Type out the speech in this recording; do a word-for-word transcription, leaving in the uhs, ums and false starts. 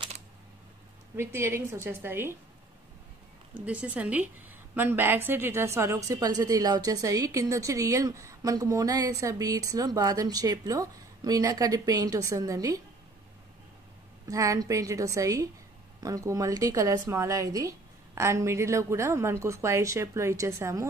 With ear rings వచ్చేస్తాయి. This is అండి. మన బ్యాక్ సైడ్ ఇట్లా స్వరోవ్స్కీ పర్ల్స్ అయితే ఇలా వచ్చేస్తాయి. కింద వచ్చి రియల్ మనకు మోనాలిసా బీడ్స్లో బాదం షేప్లో మీనాకరి పెయింట్ వస్తుందండి. హ్యాండ్ పెయింటెడ్ వస్తాయి మనకు. మల్టీ కలర్స్ మాల ఇది. అండ్ మిడిల్లో కూడా మనకు స్క్వైర్ షేప్లో ఇచ్చేసాము.